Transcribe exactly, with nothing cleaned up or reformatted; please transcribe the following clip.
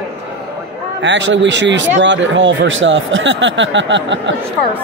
Actually, we she brought it all of her stuff. First.